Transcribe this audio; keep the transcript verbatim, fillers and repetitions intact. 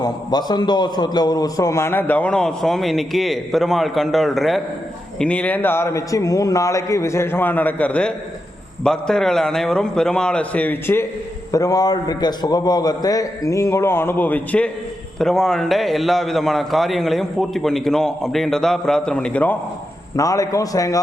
வசந்தோத்சவத்தில் ஒரு உற்சவமான தவனோத்சவம் இன்னைக்கு பெருமாள் கண்டோல்றார். இன்னிலேருந்து ஆரம்பித்து மூணு நாளைக்கு விசேஷமாக நடக்கிறது. பக்தர்கள் அனைவரும் பெருமாளை சேவித்து பெருமாள் இருக்க சுகபோகத்தை நீங்களும் அனுபவித்து பெருமாள்ட எல்லா விதமான காரியங்களையும் பூர்த்தி பண்ணிக்கணும் அப்படின்றதா பிரார்த்தனை பண்ணிக்கிறோம். நாளைக்கும் சேங்கா.